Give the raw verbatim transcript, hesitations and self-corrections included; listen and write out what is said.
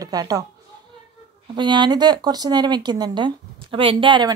എടുക്കാം കേട്ടോ. അപ്പോൾ ഞാനിത് കുറച്ച് നേരം വെക്കുന്നുണ്ട്. അപ്പോൾ എൻ്റെ അരമ.